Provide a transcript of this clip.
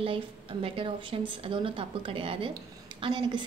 Life, better options, அது ஒன்றும் தப்பு கிடையாது. ஆனால் எனக்கு.